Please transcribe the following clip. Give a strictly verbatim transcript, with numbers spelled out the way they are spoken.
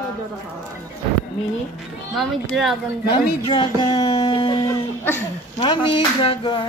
Mini? Mommy Dragon daw. Mommy Dragon! Mommy Dragon!